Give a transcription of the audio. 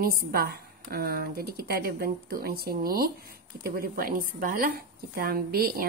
Nisbah. Jadi kita ada bentuk macam ni. Kita boleh buat nisbah lah. Kita ambil yang